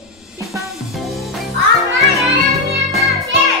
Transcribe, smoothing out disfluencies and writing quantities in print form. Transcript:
Que bagunça! Ó, mãe, olha a minha mão, gente.